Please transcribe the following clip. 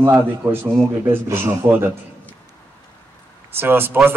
Mladi koji smo mogli bezbrižno hodati. Sve vas pozdravljam.